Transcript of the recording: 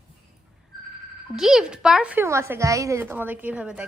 Gift perfume আছে guys, এই যে তোমাদের কিভাবে দেখ।